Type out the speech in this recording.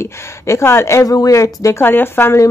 They call everywhere. They call your family.